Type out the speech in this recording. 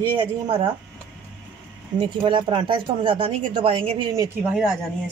ये है जी हमारा मेथी वाला परांठा। इसको हम ज़्यादा नहीं दबाएंगे, फिर मेथी बाहर आ जानी है।